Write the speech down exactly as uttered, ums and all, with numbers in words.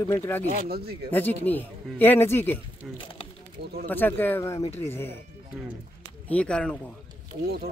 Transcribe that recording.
Metre आगे नजीक नहीं है, ये नजीक है, पचास मीटर ही है। ये कारण को।